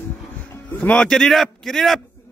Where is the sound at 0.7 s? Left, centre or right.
Centre.